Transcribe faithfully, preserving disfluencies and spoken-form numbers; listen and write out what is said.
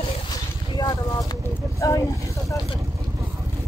Yağ da lazım değil. Aynen. Satarsak.